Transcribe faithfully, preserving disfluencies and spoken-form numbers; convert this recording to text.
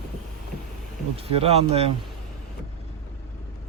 Otwierany.